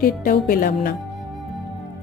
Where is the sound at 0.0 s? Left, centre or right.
Left.